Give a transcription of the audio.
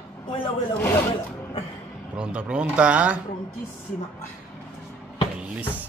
Quella, quella, quella, quella. Pronta, pronta? Prontissima. Bellissima.